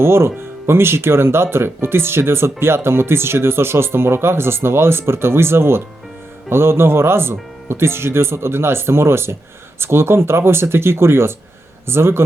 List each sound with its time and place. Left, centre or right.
0.0 s speech: right